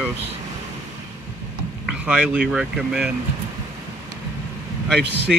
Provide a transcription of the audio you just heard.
Highly recommend. I've seen